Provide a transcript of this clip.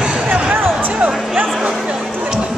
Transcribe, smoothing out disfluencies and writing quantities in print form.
Do that well, too. That's good, Phil. You do that.